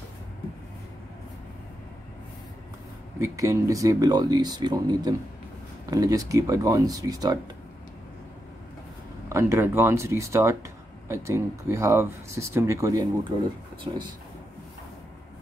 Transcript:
We can disable all these, we don't need them. And let's just keep advanced restart. Under advanced restart, I think we have system recovery and bootloader. That's nice.